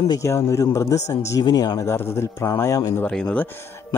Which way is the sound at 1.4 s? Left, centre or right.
Left.